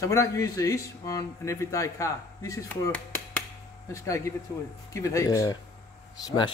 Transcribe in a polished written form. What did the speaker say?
So we don't use these on an everyday car. This is for, let's go give it to it, give it heaps. Yeah, smash.